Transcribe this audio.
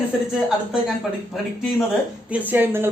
അനുസരിച്ച് അടുത്ത് ഞാൻ പ്രഡിക്റ്റ് ചെയ്യുന്നത് തീർച്ചയായും നിങ്ങൾ.